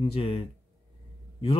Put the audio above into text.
이제.